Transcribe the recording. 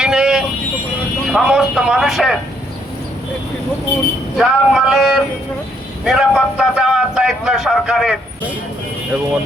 সমস্ত মানুষের জানমালের নিরাপত্তা দেওয়ার দায়িত্ব সরকারের। এবং।